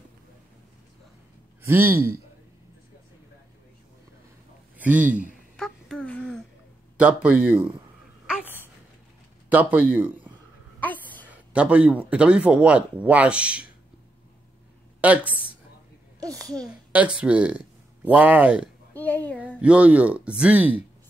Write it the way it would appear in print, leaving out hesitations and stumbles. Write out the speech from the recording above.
V. V. W. S. W. S. W. W for what? Wash. X. S. X-ray. Y. Yo-yo. Yo-yo. Z.